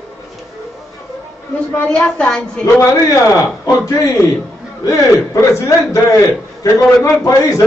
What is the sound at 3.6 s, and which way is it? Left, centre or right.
A man's voice, left.